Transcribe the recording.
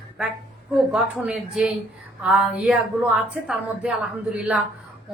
বাক্য গঠনের যেই ইয়াগুলো আছে তার মধ্যে আলহামদুলিল্লাহ।